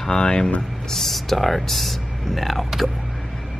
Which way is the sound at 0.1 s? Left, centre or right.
Left.